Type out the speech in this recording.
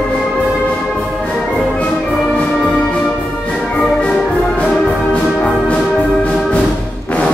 (no speech)